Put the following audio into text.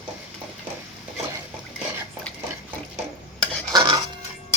(no speech)